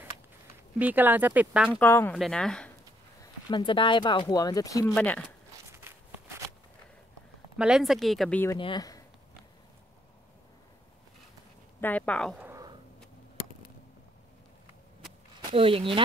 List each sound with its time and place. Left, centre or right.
0.7 s speech: centre
1.8 s speech: centre
3.4 s speech: centre
5.7 s walk: centre
7.5 s speech: centre
8.5 s speech: centre
11.8 s speech: centre
12.4 s a sound: centre
15.5 s speech: right